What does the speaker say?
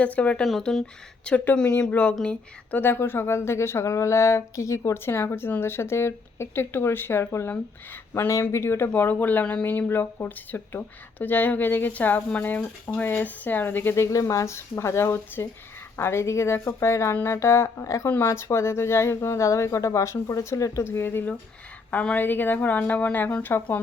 আজকে আবার একটা নতুন ছোট্ট মিনি ব্লগ নিয়ে। তো দেখো সকাল থেকে সকালবেলা কী কী করছি না করছি তোমাদের সাথে একটু একটু করে শেয়ার করলাম, মানে ভিডিওটা বড় করলাম না, মিনি ব্লগ করছি ছোট্ট। তো যাই হোক, এদিকে চা মানে হয়ে এসছে, আর ওদিকে দেখলে মাছ ভাজা হচ্ছে। আর এদিকে দেখো প্রায় রান্নাটা এখন মাছ পাওয়া যায়। তো যাই হোক, তোমার দাদাভাই কটা বাসন পড়েছিল একটু ধুয়ে দিল। আর আমার এদিকে দেখো রান্না বান্না এখন সব।